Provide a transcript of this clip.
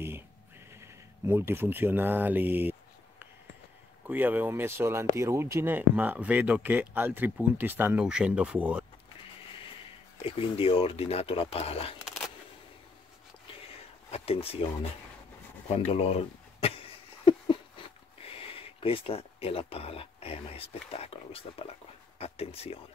Multifunzionali. Qui avevo messo l'antiruggine, ma vedo che altri punti stanno uscendo fuori e quindi ho ordinato la pala. Attenzione, quando l'ho... Questa è la pala, ma è spettacolo questa pala qua, attenzione.